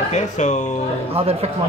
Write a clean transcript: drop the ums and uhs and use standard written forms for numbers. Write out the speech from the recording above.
Okay, so هذا ال effect مال.